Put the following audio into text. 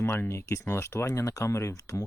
Мінімальні якісь налаштування на камері, тому.